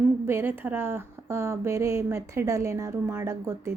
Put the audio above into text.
ನಿಮ್ಗೆ ಬೇರೆ ಥರ ಬೇರೆ ಮೆಥಡಲ್ಲಿ ಏನಾದ್ರು ಮಾಡೋಕ್ಕೆ ಗೊತ್ತಿದ್ದರೆ.